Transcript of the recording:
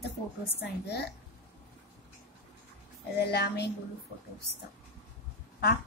Photos தான் இது. இது எல்லாமே குரு ஃபோட்டோஸ் தான்.